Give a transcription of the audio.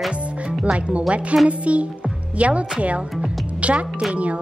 Like Moet Hennessy, Yellowtail, Jack Daniel,